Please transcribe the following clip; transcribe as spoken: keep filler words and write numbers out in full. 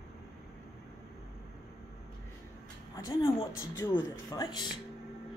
I don't know what to do with it, folks.